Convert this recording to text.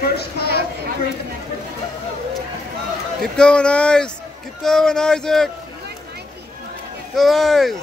First call for Keep going, Eyes. Keep going, Isaac. Go, Eyes.